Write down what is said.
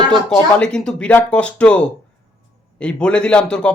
তোর কপালে কিন্তু বিরাট কষ্ট, এই বলে দিলাম তোর।